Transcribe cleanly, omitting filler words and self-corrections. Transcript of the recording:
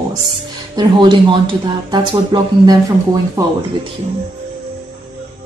They're holding on to that. That's what blocking them from going forward with you.